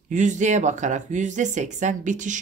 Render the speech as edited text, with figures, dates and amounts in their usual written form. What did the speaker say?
Yüzdeye bakarak %80 bitiş.